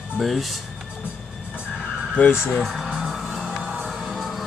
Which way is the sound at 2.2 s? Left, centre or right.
Left.